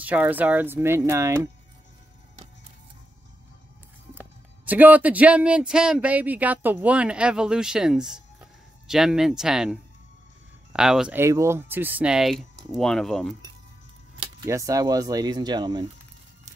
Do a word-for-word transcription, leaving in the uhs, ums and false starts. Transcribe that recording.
Charizards, Mint nine. To go with the Gem Mint ten, baby. Got the one Evolutions Gem Mint ten. I was able to snag one of them. Yes, I was, ladies and gentlemen.